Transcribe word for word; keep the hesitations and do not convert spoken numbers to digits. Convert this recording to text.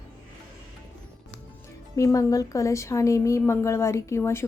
मी मंगल कलश हा नेहमी मंगळवारी किंवा शुक्रवारी.